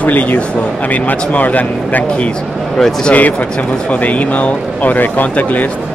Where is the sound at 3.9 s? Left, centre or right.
Left.